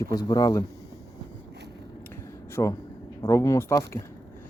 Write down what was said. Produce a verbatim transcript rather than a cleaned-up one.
Позбирали. Що, робимо ставки?